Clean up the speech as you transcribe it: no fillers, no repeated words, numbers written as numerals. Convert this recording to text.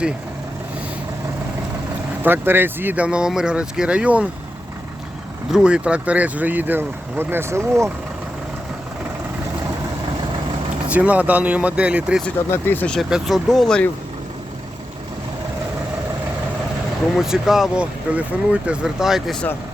Тракторець їде в Новомиргородський район. Другий тракторець вже їде в одне село. Ціна даної моделі 31 500 доларів. Кому цікаво, телефонуйте, звертайтеся.